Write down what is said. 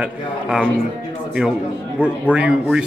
You know, were you